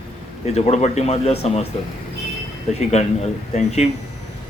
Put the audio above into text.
ते झोपडपट्टीमधल्याच समजतात. तशी त्यांची.